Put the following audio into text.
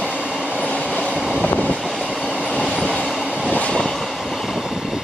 (no speech)